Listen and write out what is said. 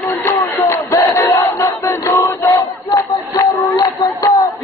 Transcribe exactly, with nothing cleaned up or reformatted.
من دوزه، بيت الأرنب من دوزه. يا بشار ويا كذاب.